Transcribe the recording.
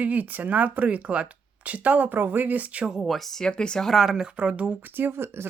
Дивіться, наприклад, читала про вивіз чогось, якихось аграрних продуктів з